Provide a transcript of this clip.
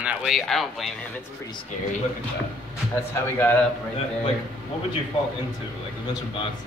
That way, I don't blame him. It's pretty scary. Look at that. That's how we got up right there. Like, what would you fall into? Like a bunch of boxes.